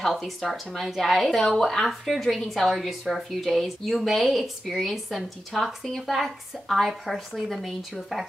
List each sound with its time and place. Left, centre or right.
0.0 s speech: centre